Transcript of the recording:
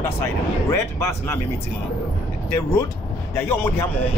Other side no, red bus na mimi ti mu no, the road yɛayɛ ɔmo de ama ɔmo.